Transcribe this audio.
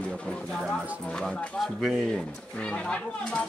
Okunkubira amasimu bantu kiveeyo eno.